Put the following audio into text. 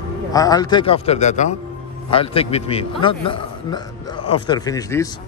I'll take after that, huh? I'll take with me. Not after finish this.